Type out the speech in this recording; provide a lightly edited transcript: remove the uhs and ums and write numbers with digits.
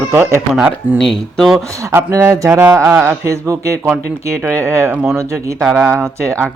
তো এখন আর নেই। তো আপনারা যারা ফেসবুকে কন্টেন্ট ক্রিয়েটরে মনোযোগী, তারা হচ্ছে।